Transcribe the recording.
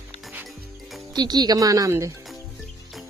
ກີກີກໍມານຳເດ້.